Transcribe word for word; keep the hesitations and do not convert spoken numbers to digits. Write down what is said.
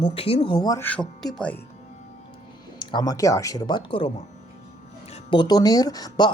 সম্মুখীন হওয়ার শক্তি পাই। আমাকে আশীর্বাদ করো মা। পতনের বা।